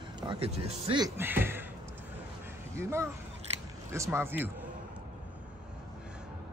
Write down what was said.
I could just sit, you know? This my view.